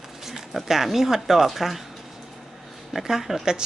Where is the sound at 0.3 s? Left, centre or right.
Centre.